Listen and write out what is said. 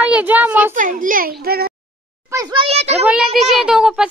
ये जो मौसी। ले पैसवा लिए। ये बोलने दीजिए दो।